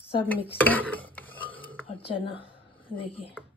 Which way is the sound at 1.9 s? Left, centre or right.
Left.